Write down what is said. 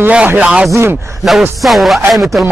والله العظيم لو الثورة قامت.